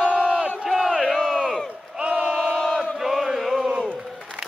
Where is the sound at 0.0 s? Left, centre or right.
Left.